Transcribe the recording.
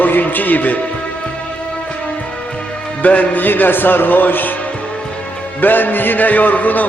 O günkü gibi. Ben yine sarhoş, ben yine yorgunum.